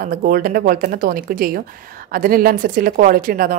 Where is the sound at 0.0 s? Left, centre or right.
Right.